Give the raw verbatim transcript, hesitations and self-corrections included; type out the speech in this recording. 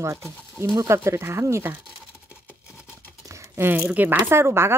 것 같아. 인물값들을 다 합니다. 예, 이렇게 마사로 막아.